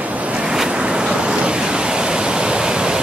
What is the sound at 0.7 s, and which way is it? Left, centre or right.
Pink noise, right.